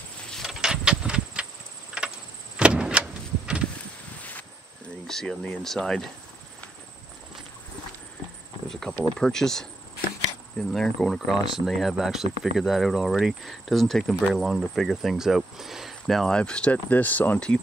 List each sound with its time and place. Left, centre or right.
0.3 s vehicle: centre
4.2 s a sound: centre
5.0 s speech: centre
8.6 s cricket: centre
9.2 s speech: centre
10.7 s speech: centre